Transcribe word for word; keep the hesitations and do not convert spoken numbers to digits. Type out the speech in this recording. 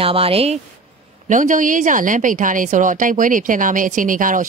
ရပါတယ်။လုံခြုံရေးအရလမ်းပိတ်ထားတယ်ဆိုတော့တိုက်ပွဲတွေဖြစ်လာမယ့်အခြေအနေကတော့